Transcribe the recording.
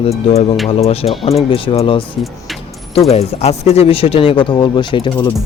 দোয়া এবং ভালোবাসা অনেক বেশি ভালো আছি। তো গাইজ, আজকে যে বিষয়টা নিয়ে কথা বলবো সেটা হলো